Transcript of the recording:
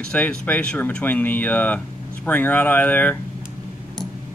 Spacer in between the spring rod eye there.